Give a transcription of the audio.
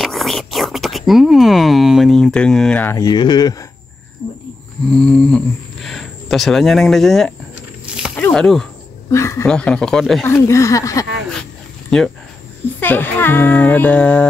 Mending teu ngeunah ieu. Tos heula nya, Neng Deja nya. Aduh. Aduh. Lah kena kokod eh. Enggak. Yuk. Say hi. Dadah.